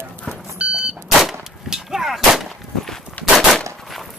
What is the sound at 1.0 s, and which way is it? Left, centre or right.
Gunshot, centre.